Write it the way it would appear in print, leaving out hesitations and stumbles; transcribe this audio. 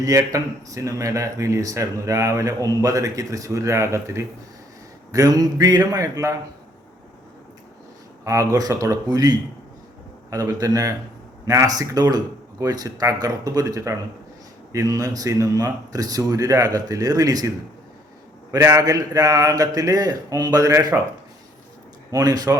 വല്യേട്ടൻ സിനിമയുടെ റിലീസായിരുന്നു. രാവിലെ 9:30-ക്ക് തൃശ്ശൂർ രാഗത്തിൽ ഗംഭീരമായിട്ടുള്ള ആഘോഷത്തോടെ പുലി, അതുപോലെ തന്നെ നാസിക് ഡോള് ഒക്കെ വെച്ച് തകർത്ത് പൊരിച്ചിട്ടാണ് ഇന്ന് സിനിമ തൃശ്ശൂർ രാഗത്തിൽ റിലീസ് ചെയ്തത്. അപ്പോൾ രാഗത്തിൽ 9:30 show, morning show.